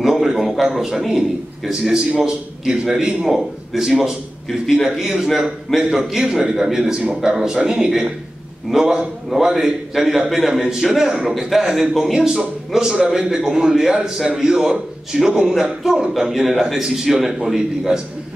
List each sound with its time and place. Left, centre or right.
0.0 s a sound: centre
0.6 s a man's voice: centre
12.3 s a man's voice: centre